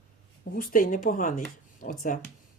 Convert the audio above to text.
Густий, непоганий. Оце.